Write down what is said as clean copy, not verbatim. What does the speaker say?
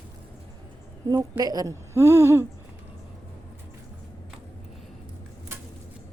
Nuk de en.